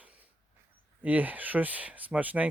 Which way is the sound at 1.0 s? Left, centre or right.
Right.